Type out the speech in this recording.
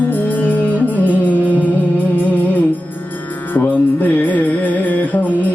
വന്ദേഹം.